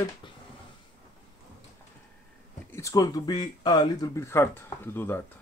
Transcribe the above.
It's going to be a little bit hard to do that.